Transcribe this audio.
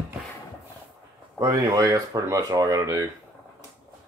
But anyway, that's pretty much all I got to do.